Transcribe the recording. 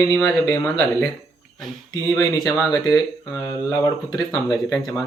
बहिणी माझ्या बेमान झालेले आहेत आणि तिन्ही बहिणीच्या मागं ते लवाड कुत्रेच समजायचे त्यांच्या मागं.